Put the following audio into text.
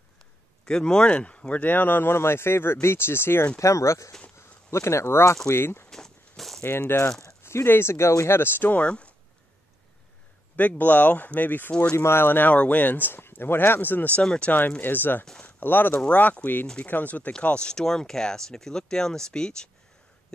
Good morning. We're down on one of my favorite beaches here in Pembroke, looking at rockweed. And a few days ago we had a storm, big blow, maybe 40 mile an hour winds. And what happens in the summertime is a lot of the rockweed becomes what they call stormcast. And if you look down this beach,